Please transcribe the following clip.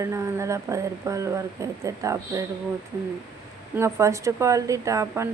210 రూపాయల వరకు అయితే టాప్ రేటు పోతుంది. ఇంకా first quality top and.